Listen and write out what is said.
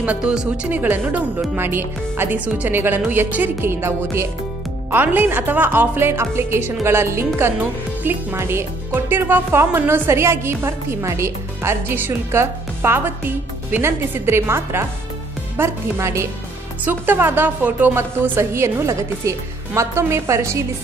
ಮತ್ತು ಸೂಚನೆಗಳನ್ನು ಡೌನ್ಲೋಡ್ ಮಾಡಿ. ಅಧಿಸೂಚನೆಗಳನ್ನು ಎಚ್ಚರಿಕೆಯಿಂದ ಓದಿ. ಆನ್ಲೈನ್ ಅಥವಾ ಆಫ್ಲೈನ್ ಅಪ್ಲಿಕೇಶನ್ಗಳ ಲಿಂಕ್ ಅನ್ನು ಕ್ಲಿಕ್ ಮಾಡಿ. ಕೊಟ್ಟಿರುವ ಫಾರ್ಮ್ ಅನ್ನು ಸರಿಯಾಗಿ ಭರ್ತಿ ಮಾಡಿ. ಅರ್ಜಿ ಶುಲ್ಕ ಪಾವತಿ ವಿನಂತಿಸಿದ್ರೆ ಮಾತ್ರ ಭರ್ತಿ ಮಾಡಿ. ಸೂಕ್ತವಾದ ಫೋಟೋ ಮತ್ತು ಸಹಿಯನ್ನು ಲಗತ್ತಿಸಿ. ಮತ್ತೊಮ್ಮೆ ಪರಿಶೀಲಿಸಿ.